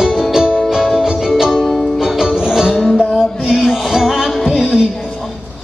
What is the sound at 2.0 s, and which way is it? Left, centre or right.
Music, centre.